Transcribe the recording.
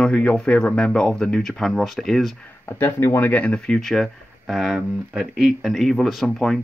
Who your favourite member of the New Japan roster is. I definitely want to get in the future an Evil at some point.